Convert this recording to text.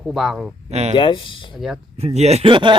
ຄູບັງ. Yes. Yes. Yes.